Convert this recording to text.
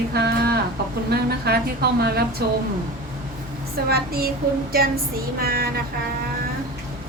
ค่ะ ขอบคุณมากนะคะที่เข้ามารับชม สวัสดีคุณจันสีมานะคะ